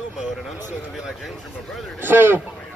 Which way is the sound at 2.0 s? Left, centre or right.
Right.